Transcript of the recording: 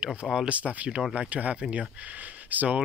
of all the stuff you don't like to have in your soul.